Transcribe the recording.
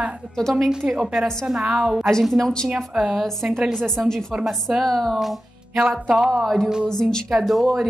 Totalmente operacional, a gente não tinha centralização de informação, relatórios, indicadores.